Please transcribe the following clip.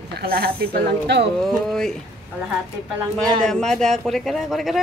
Sa kalahati pa lang to. Oy. Kalahati pa lang まだ yan. まだこれからこれから。